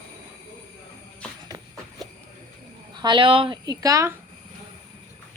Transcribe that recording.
Hello ഇക്ക.